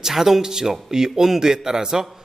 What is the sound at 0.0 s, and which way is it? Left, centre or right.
A man's voice, centre.